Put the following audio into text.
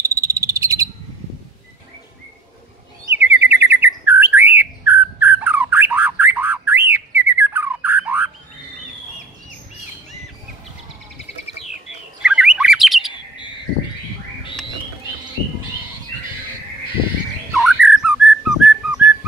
(no speech)